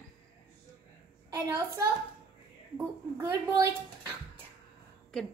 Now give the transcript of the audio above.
And also, good boys out. Good.